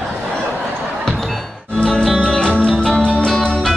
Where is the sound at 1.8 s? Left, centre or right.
Centre.